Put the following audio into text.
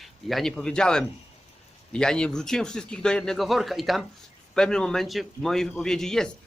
Ja nie powiedziałem, ja nie wrzuciłem wszystkich do jednego worka i tam w pewnym momencie w mojej wypowiedzi jest.